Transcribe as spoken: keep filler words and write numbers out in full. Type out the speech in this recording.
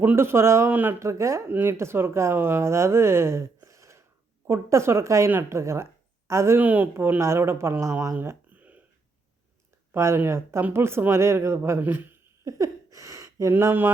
குண்டு சுறாவும் நட்டிருக்கேன், நீட்டு சுரக்காய், அதாவது குட்டை சுரக்காயும் நட்டிருக்கிறேன். அதுவும் இப்போ ஒன்று அறுவடை பண்ணலாம் வாங்க. பாருங்கள், தம்புள்ஸ் மாதிரியே இருக்குது பாருங்கள். என்னம்மா.